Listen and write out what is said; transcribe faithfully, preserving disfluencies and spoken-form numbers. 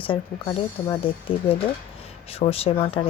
Pressure কুকারে তোমরা দেখতেই পেলে সর্ষে বাটা।